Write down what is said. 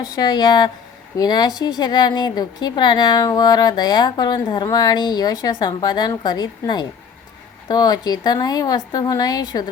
या विनाशी शरीराने दुःखी प्राण्यांवर दया करून धर्म आणि यश संपादन करीत नाही. तो चेतनही वस्तूहूनही क्षुद्र.